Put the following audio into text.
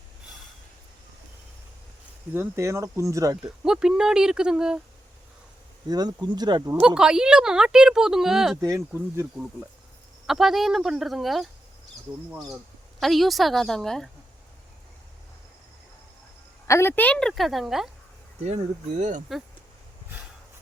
இது வந்து தேனோட குஞ்சுராட்டு. உங்க பின்னாடி இருக்குதுங்க. இது வந்து குஞ்சுராட்டு. உங்க கையில மாட்டிரு போதுங்க. குஞ்சு தேன் குஞ்சு இருக்கு உள்ளுக்குள்ள. அப்ப அதை என்ன பண்றதுங்க? அது ஒன்றும் ஆகாது. அது யூஸ் ஆகாதாங்க? அதுல தேன் இருக்காதாங்க? தேன் இருக்கு.